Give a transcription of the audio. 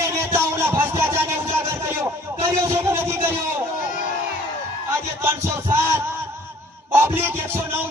નેતાઓના ભ્રષ્ટાચારને ઉજાગર કર્યો. કર્યો છે કે નથી કર્યો? આજે 307 પબ્લિક 109.